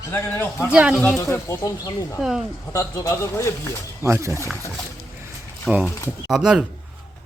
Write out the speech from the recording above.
জানি না। প্রথম স্বামী না, হঠাৎ যোগাযোগ হয়ে বিয়ে। আচ্ছা আচ্ছা আচ্ছা আচ্ছা। ও, আপনার?